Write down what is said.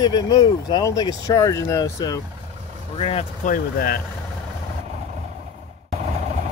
If it moves. I don't think it's charging though, so we're gonna have to play with that.